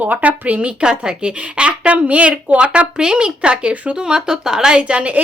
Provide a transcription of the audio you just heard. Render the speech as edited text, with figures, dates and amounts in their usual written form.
কটা প্রেমিকা থাকে, একটা মেয়ের কটা প্রেমিক থাকে, শুধুমাত্র তারাই জানে।